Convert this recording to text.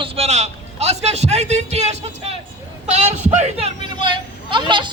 বুঝবে না। আজকে সেই দিনটি এসেছে, তার শহীদের বিনিময়ে আমরা।